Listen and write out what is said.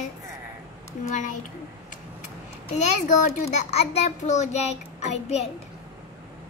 One item. Let's go to the other project I built.